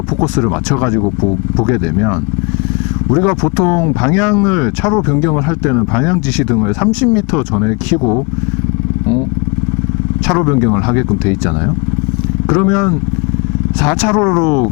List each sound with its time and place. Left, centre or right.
0.7 s speech: left
10.3 s speech: left